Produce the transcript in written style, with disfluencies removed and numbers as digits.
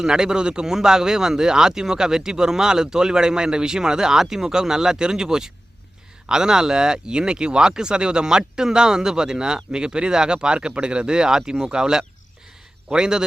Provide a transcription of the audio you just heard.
நடைபெறுவதற்கு முன்பாகவே வந்து அதிமுக வெற்றி பெறுமா அல்லது தோல்வியடையுமா என்ற விஷயமானது அதிமுக நல்லா தெரிஞ்சு போச்சு. அதனால் இன்றைக்கி வாக்கு சதவீதம் மட்டும்தான் வந்து பார்த்திங்கன்னா மிக பெரிதாக பார்க்கப்படுகிறது அதிமுகவில். குறைந்தது.